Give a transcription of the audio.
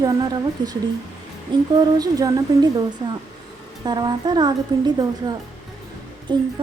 జొన్న రవ్వ కిచిడి, ఇంకో రోజు జొన్నపిండి దోశ, తర్వాత రాగిపిండి దోశ, ఇంకా.